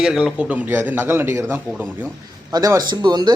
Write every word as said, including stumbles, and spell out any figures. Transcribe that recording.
நடிகர்களை கூப்பிட முடியாது, நகல் நடிகர் தான் கூப்பிட முடியும். அதே மாதிரி சிம்பு வந்து.